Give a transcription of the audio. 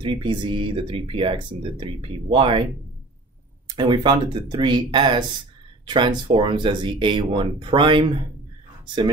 3pz, the 3px, and the 3py. And we found that the 3s transforms as the A1 prime.